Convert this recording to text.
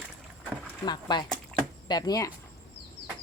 หมักไป แบบเนี้ย